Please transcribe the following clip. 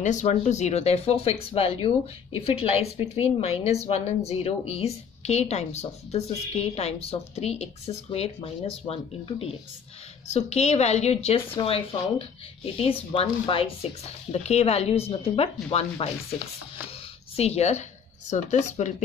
Minus 1 to 0. Therefore, f x value, if it lies between minus 1 and 0, is k times of, this is k times of 3x square minus 1 into dx. So k value just now I found it is 1 by 6. The k value is nothing but 1 by 6. See here. So this will be